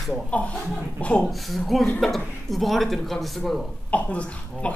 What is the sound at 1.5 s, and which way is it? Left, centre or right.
Speech, centre.